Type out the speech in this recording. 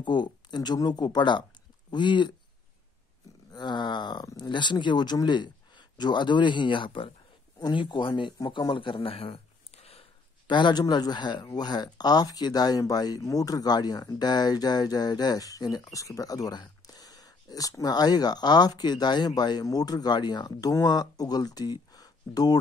को इन जुमलों को पढ़ा, वही लेसन के वो जुमले जो अधूरे हैं यहाँ पर, उन्हीं को हमें मुकम्मल करना है। पहला जुमला जो है वो है आपके दाएं बाएं मोटर गाड़ियाँ dash dash dash dash, यानी उसके बाद अधूरा है। इसमें आएगा आपके दाएं बाएं मोटर गाड़ियाँ धुआं उगलती दौड़।